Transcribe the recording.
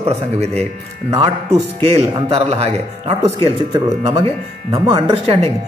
ಪ್ರಸಂಗವಿದೆ. Not to scale ಅಂತಾರಲ್ಲ ಹಾಗೆ, not to scale ಚಿತ್ರಗಳು ನಮಗೆ ನಮ್ಮ ಅಂಡರ್ಸ್ಟ್ಯಾಂಡಿಂಗ್.